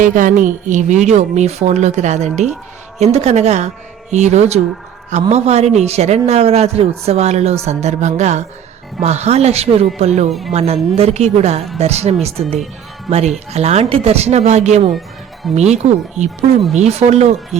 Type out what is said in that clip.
కానీ ఈ వీడియో మీ ఫోన్లోకి రాదండి. ఎందుకనగా ఈరోజు అమ్మవారిని శరన్నవరాత్రి ఉత్సవాలలో సందర్భంగా మహాలక్ష్మి రూపంలో మనందరికీ కూడా దర్శనమిస్తుంది. మరి అలాంటి దర్శన భాగ్యము మీకు ఇప్పుడు మీ ఫోన్లో.